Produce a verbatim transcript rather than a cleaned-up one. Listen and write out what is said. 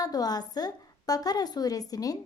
Duası Bakara suresinin.